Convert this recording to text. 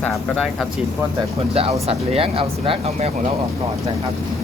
าบก็ได้ครับฉีดพ่นแต่ควรจะเอาสัตว์เลี้ยงเอาสุนัขเอาแมวของเราออกก่อนนะครับ